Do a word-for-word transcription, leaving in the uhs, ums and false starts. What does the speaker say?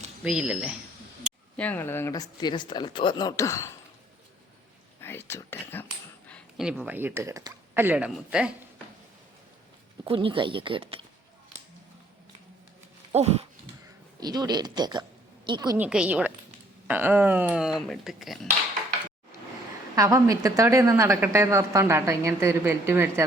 വെയിലല്ലേ. ഞങ്ങൾ ഞങ്ങളുടെ സ്ഥിര സ്ഥലത്ത് വന്നു കേട്ടോ. അഴിച്ചു വിട്ടേക്കാം. ഇനിയിപ്പോൾ വൈകിട്ട് കിടത്താം അല്ലേടാ മുത്തേ? കുഞ്ഞു കൈയൊക്കെ എടുത്ത്, ഓ ഇതൂടെ എടുത്തേക്കാം, ഈ കുഞ്ഞു കൈയോടെ. ആ മിടുക്കൻ. അപ്പം മുറ്റത്തോടെ ഒന്ന് നടക്കട്ടെ എന്ന് ഓർത്തോണ്ടാട്ടോ ഇങ്ങനത്തെ ഒരു ബെൽറ്റ് മേടിച്ചത്.